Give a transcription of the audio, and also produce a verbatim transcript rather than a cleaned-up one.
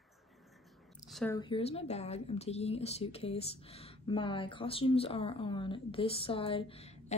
So here's my bag. I'm taking a suitcase. My costumes are on this side.